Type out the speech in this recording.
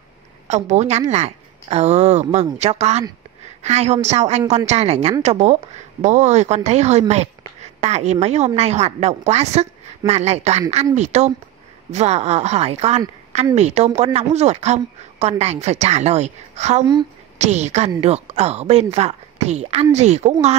Ông bố nhắn lại, mừng cho con. 2 hôm sau anh con trai lại nhắn cho bố, bố ơi con thấy hơi mệt, tại mấy hôm nay hoạt động quá sức mà lại toàn ăn mì tôm. Vợ hỏi con ăn mì tôm có nóng ruột không? Con đành phải trả lời, không, chỉ cần được ở bên vợ thì ăn gì cũng ngon.